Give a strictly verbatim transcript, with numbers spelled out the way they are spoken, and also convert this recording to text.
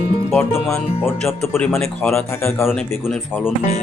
বর্তমান পর্যাপ্ত পরিমাণে খরা থাকার কারণে বেগুনের ফলন নেই।